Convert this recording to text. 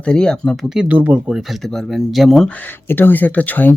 তাড়াতাড়ি আপনার প্রতি দুর্বল করে ফেলতে পারবেন। যেমন এটা হচ্ছে একটা 6।